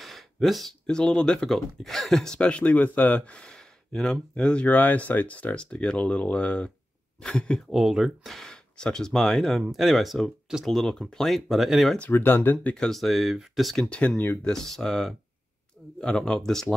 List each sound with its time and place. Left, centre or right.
0.0 s a sound: centre
0.8 s speech: centre
4.6 s speech: left
7.7 s speech: centre
12.1 s speech: left
12.7 s speech: centre
13.8 s speech: centre